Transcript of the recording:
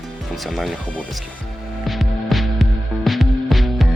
Функціональних обов'язків.